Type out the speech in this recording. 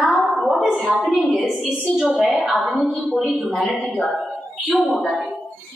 Now what is happening is, इससे जो है आदमी की पूरी ह्यूमैनिटी जाती है। क्यों होता है?